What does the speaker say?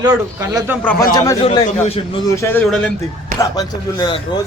కళ్ళతో ప్రపంచమే చూడలే ఇంకా. నువ్వు చూసేది చూడలేం. ప్రపంచం చూడలేదు రోజు.